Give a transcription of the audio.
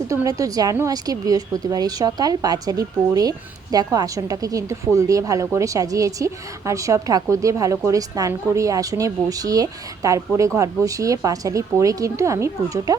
তো তোমরা তো জানো আজকে বৃহস্পতিবারের সকাল, পাঁচালি পরে দেখো আসনটাকে কিন্তু ফুল দিয়ে ভালো করে সাজিয়েছি, আর সব ঠাকুর দিয়ে ভালো করে স্নান করিয়ে আসনে বসিয়ে তারপরে ঘট বসিয়ে পাঁচালি পরে কিন্তু আমি পুজোটা।